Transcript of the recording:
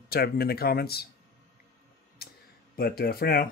Type them in the comments. But for now,